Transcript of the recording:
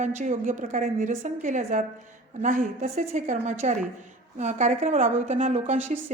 योग्य प्रकारे निरसन केल्या जात नाही. तसेच हे कर्मचारी कार्यक्रम राबविताना लोकांशी.